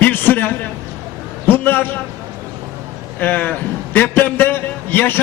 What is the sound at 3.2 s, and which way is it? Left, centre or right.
A man's voice, left.